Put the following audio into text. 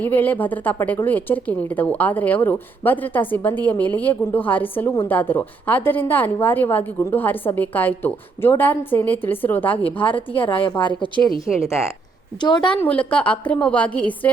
ಈ ವೇಳೆ ಭದ್ರತಾ ಪಡೆಗಳು ಎಚ್ಚರಿಕೆ ನೀಡಿದವು. ಆದರೆ ಅವರು ಭದ್ರತಾ ಸಿಬ್ಬಂದಿಯ ಮೇಲೆಯೇ ಗುಂಡು ಹಾರಿಸಲು ಮುಂದಾದರು. ಆದ್ದರಿಂದ ಅನಿವಾರ್ಯವಾಗಿ ಗುಂಡು ಹಾರಿಸಬೇಕಾಯಿತು ಜೋರ್ಡಾನ್ ಸೇನೆ ತಿಳಿಸಿರುವುದಾಗಿ ಭಾರತೀಯ ರಾಯಭಾರಿ ಕಚೇರಿ ಹೇಳಿದೆ. ಜೋರ್ಡಾನ್ ಮೂಲಕ ಅಕ್ರಮವಾಗಿ ಇಸ್ರೇಲ್.